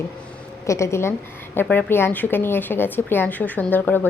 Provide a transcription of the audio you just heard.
কেটে দিলেন। এরপরে প্রিয়াংশুকে নিয়ে এসে গেছি। প্রিয়াংশু সুন্দর করে।